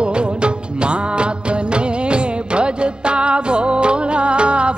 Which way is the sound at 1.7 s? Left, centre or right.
Right.